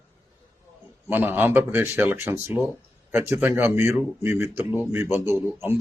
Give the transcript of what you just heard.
మన ఆంధ్రప్రదేశ్ ఎలక్షన్స్లో ఖచ్చితంగా మీరు, మీ మిత్రులు, మీ బంధువులు అందరూ.